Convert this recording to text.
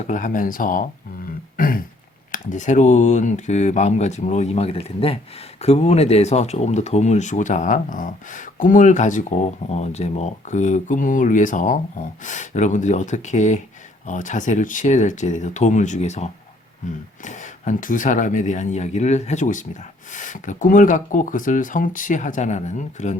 하면서 이제 새로운 그 마음가짐으로 임하게 될 텐데 그 부분에 대해서 조금 더 도움을 주고자 꿈을 가지고 이제 뭐 그 꿈을 위해서 여러분들이 어떻게 자세를 취해야 될지에 대해서 도움을 주기 위해서 한 두 사람에 대한 이야기를 해주고 있습니다. 그러니까 꿈을 갖고 그것을 성취하자라는 그런.